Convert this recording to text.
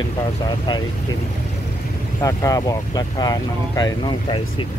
เป็นภาษาไทยขึ้น ราคาบอกราคาหนังไก่น่องไก่10